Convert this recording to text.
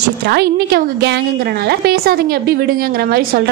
சித்ரா இன்னைக்கு அவங்க கேங்குங்கிறனால பேசாதீங்க அப்படி விடுங்கிற மாதிரி சொல்றாங்க.